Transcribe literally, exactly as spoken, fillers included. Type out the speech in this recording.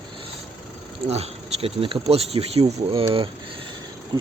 А, чекайте, не капот хотів, хотів е,